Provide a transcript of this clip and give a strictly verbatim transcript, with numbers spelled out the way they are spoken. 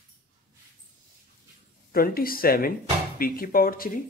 Twenty seven P की power three.